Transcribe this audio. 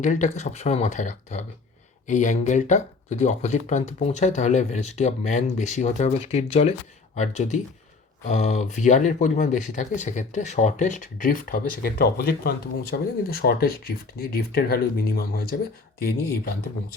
অ্যাঙ্গেলটাকে সবসময় মাথায় রাখতে হবে। এই অ্যাঙ্গেলটা যদি অপোজিট প্রান্তে পৌঁছায়, তাহলে velocity of man বেশি হতে হবে স্থির জলে, আর যদি ভিআরের পরিমাণ বেশি থাকে, সেক্ষেত্রে শর্টেস্ট ড্রিফট হবে। সেক্ষেত্রে অপোজিট প্রান্তে পৌঁছাবে না, কিন্তু শর্টেস্ট ড্রিফট নিয়ে ড্রিফটের ভ্যালু মিনিমাম হয়ে যাবে, দিয়ে নিয়ে এই প্রান্তে পৌঁছাবে।